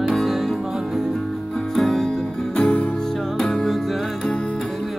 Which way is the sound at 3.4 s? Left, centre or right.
Centre.